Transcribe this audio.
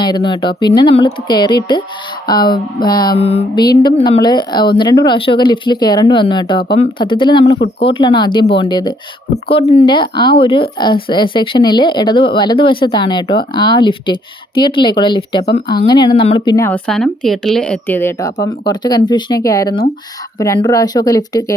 ആയിരുന്നു കേട്ടോ. പിന്നെ നമ്മൾ കയറിയിട്ട് വീണ്ടും നമ്മൾ ഒന്ന് രണ്ട് പ്രാവശ്യമൊക്കെ ലിഫ്റ്റിൽ കയറേണ്ടി വന്നു കേട്ടോ. അപ്പം സത്യത്തിൽ നമ്മൾ ഫുഡ് കോർട്ടിലാണ് ആദ്യം പോകേണ്ടത്. ഫുഡ് കോർട്ടിന്റെ ആ ഒരു സെക്ഷനിൽ വലതുവശത്താണ് കേട്ടോ ആ ലിഫ്റ്റ്, തിയേറ്ററിലേക്കുള്ള ലിഫ്റ്റ്. അപ്പം അങ്ങനെയാണ് നമ്മൾ പിന്നെ അവസാനം തിയേറ്ററിൽ എത്തിയത് കേട്ടോ. അപ്പം കുറച്ച് കൺഫ്യൂഷനൊക്കെ ആയിരുന്നു. അപ്പോൾ രണ്ട് പ്രാവശ്യമൊക്കെ ലിഫ്റ്റ്.